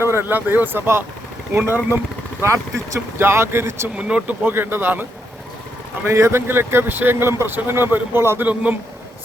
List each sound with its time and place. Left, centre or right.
0.0 s speech: right
2.4 s speech: right
3.9 s speech: centre
4.4 s speech: right
6.1 s speech: right